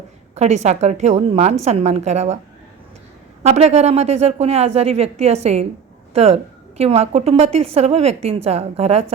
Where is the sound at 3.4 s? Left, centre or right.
Right.